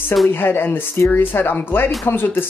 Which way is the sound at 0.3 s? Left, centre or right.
Left.